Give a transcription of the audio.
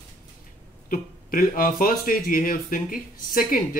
तो first stage ये है उस दिन की। सेकंड,